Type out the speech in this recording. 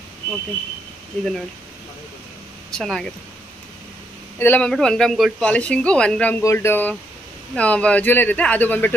Okay, ಇದು ನೋಡಿ ಚೆನ್ನಾಗಿದೆ. ಇದೆಲ್ಲ ಬಂದ್ಬಿಟ್ಟು 1 gram gold polishing, 1 gram gold jewellery ಇರುತ್ತೆ. ಅದು ಬಂದ್ಬಿಟ್ಟು.